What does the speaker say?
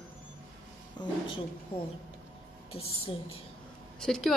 How to pour the seed. ശരിക്കും.